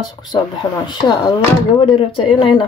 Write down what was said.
Kusoo baxa, maasha Allah. Gabadhii rabta inay.